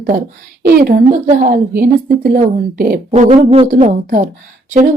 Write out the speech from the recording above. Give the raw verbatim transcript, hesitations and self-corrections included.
ఈ రెండు గ్రహాలు హీనస్థితిలో ఉంటే పొగరుబోతులు అవుతారు. చెడు.